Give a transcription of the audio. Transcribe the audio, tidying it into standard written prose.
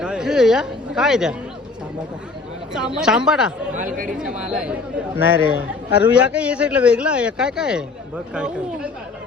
या काय त्या चांबाडा नाही रे. अरे या काय या साईडला वेगळा या काय काय? बघ काय काय.